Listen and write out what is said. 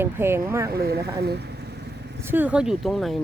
แพงมากเลยนะคะ อันนี้ ชื่อเขาอยู่ตรงไหน